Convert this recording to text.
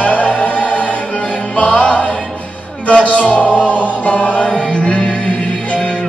Hand in mine, that's all I need.